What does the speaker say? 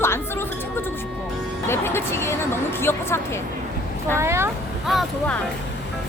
안쓰러워서 챙겨주고 싶어. 내팽개치기에는 너무 귀엽고 착해. 좋아요? 어, 좋아.